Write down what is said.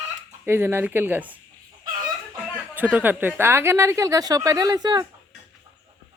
এই যে নারিকেল গাছ, ছোটোখাটো একটা। আগে নারিকেল গাছ সব কাটে লাইছ।